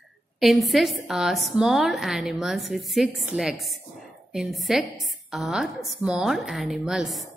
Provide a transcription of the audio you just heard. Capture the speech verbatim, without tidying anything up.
Insects are small animals with six legs. Insects are small animals.